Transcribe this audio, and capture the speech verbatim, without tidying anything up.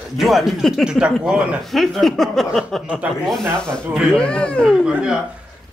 Jua tu- tutakuona. Tutakuona hapa tu. Nilikwambia.